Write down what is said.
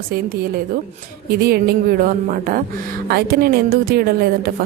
ఏం తీయలేదు. ఇది ఎండింగ్ వీడియో అనమాట. అయితే నేను ఎందుకు తీయడం లేదంటే